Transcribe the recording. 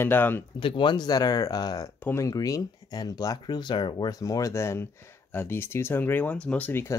And the ones that are Pullman green and black roofs are worth more than these two-tone gray ones, mostly because